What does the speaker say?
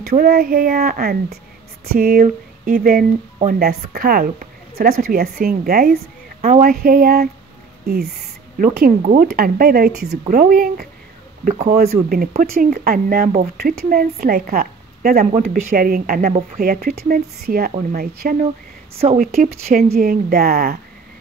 To the hair and still even on the scalp. So that's what we are seeing, guys. Our hair is looking good, and by the way, it is growing because we've been putting a number of treatments. Like guys, I'm going to be sharing a number of hair treatments here on my channel. So we keep changing the